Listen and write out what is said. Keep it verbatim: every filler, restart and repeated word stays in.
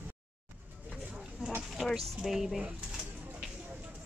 Raptors, baby.